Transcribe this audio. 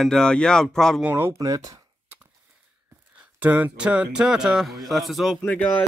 And yeah, we probably won't open it. Dun, dun, dun, dun. Let's just open it, guys.